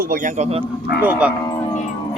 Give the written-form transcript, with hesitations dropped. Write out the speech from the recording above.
กบักหยังก่อนเหรอ ลูกบัก